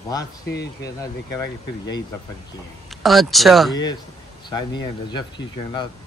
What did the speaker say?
वहाँ से जो है ना लेकर आके फिर यही दफन किए हैं। अच्छा। तो ये सानिया नजफ की जो है ना।